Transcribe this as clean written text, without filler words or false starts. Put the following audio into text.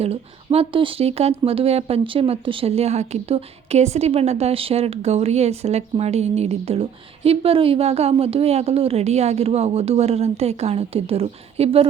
ಮತ್ತು ಶ್ರೀಕಾಂತ್ ಮದುವೆಯ ಪಂಚೆ ಮತ್ತು ಶಲ್ಯ ಹಾಕಿದ್ದು, ಕೇಸರಿ ಬಣ್ಣದ ಶರ್ಟ್ ಗೌರಿಯೇ ಸೆಲೆಕ್ಟ್ ಮಾಡಿ ನೀಡಿದ್ದಳು. ಇಬ್ಬರು ಇವಾಗ ಮದುವೆಯಾಗಲು ರೆಡಿಯಾಗಿರುವ ವಧುವರರಂತೆ ಕಾಣುತ್ತಿದ್ದರು. ಇಬ್ಬರು.